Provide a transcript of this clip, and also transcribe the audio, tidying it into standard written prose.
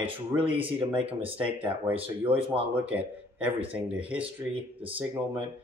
It's really easy to make a mistake that way, so you always want to look at everything, the history, the signalment,